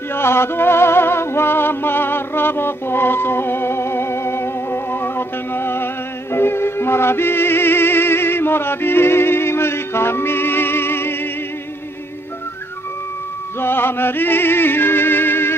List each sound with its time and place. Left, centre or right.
0.1 s music: left
13.6 s music: left